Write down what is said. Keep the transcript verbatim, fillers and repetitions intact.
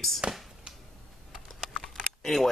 Anyway.